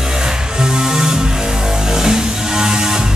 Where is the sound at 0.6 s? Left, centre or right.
Centre.